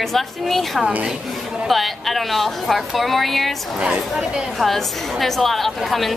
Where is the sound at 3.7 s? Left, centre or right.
Centre.